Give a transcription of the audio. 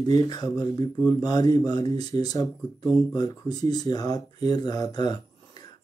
बेखबर विपुल बारी बारी से सब कुत्तों पर खुशी से हाथ फेर रहा था।